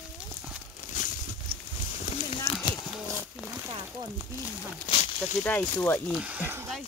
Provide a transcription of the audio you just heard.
มันเป็นนางเอกบ่ ตีลังกาก่อนเมื่อกี้นี่ค่ะ ก็สิได้สัวอีก ก็สิได้